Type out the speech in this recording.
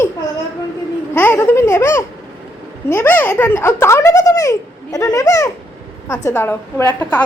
হ্যাঁ, এটা তুমি নেবে? নেবে এটা? তাও নেবে তুমি? এটা নেবে? আচ্ছা দাঁড়াও, এবার একটা।